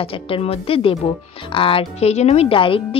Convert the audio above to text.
আচারটার মধ্যে দেব। আর সেই জন্য আমি ডাইরেক্ট।